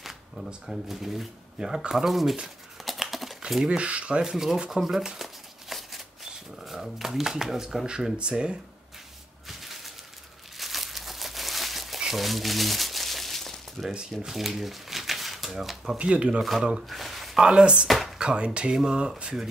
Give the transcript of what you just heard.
War das kein Problem. Ja, Karton mit Klebestreifen drauf komplett. Das erwies sich als ganz schön zäh. Schaumgummi, Bläschenfolie, ja, Papier, dünner Karton. Alles kein Thema für die.